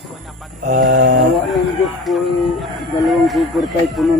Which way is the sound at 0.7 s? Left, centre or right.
Right.